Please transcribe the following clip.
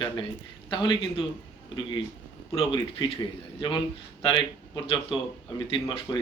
নেয়, তাহলে কিন্তু রুগী পুরোপুরি ফিট হয়ে যায়। যেমন তার এক পর্যাপ্ত আমি 3 মাস পরে।